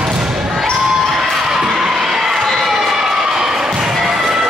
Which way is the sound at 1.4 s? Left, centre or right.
Centre.